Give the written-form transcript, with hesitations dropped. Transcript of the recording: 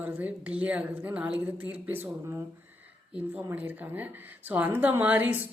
வருது, டிலே ஆகுதுங்க, நாளைக்கு தான் தீர்ப்பே சொல்லணும் இன்ஃபார்ம் பண்ணியிருக்காங்க. ஸோ அந்த மாதிரி.